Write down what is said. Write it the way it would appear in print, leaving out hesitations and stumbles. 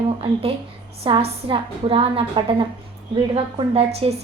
అంటే శాస్త్ర పురాణ పఠనం విడవకుండా చేసి.